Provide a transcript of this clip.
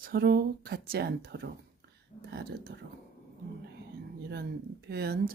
서로 같지 않도록, 다르도록 이런 표현.